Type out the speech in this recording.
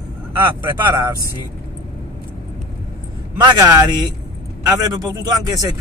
A prepararsi, magari avrebbe potuto anche essere più.